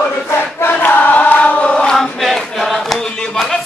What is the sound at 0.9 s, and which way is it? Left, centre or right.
Choir, left.